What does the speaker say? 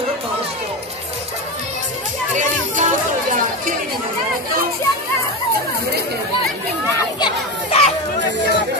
Posto, realizzato da Cherubino Moto, devo dire che.